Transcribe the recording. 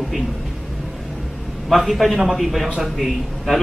Roofing. Makita niyo na matibay ang Sunday, lalo.